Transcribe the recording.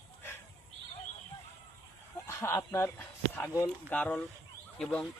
আপনার ছাগল, গারল এবং